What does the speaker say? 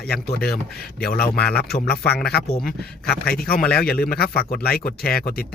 ยังตัวเดิม เดี๋ยวเรามารับชมรับฟังนะครับผมครับใครที่เข้ามาแล้วอย่าลืมนะครับฝากกดไลค์กดแชร์กดติดตาม